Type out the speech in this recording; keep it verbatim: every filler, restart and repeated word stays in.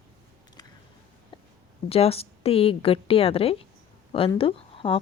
ಜಾಸ್ತಿ ಗಟ್ಟಿ ಆದರೆ ಒಂದು ಹಾಫ್.